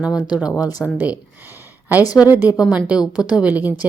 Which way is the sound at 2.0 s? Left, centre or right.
Left.